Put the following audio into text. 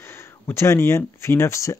وثانيا في نفس.